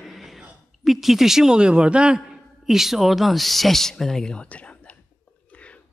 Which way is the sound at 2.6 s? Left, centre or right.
Centre.